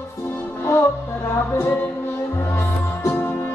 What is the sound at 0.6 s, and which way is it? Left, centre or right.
Music, left.